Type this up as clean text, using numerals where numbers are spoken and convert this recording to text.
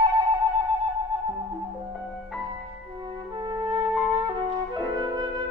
(no speech)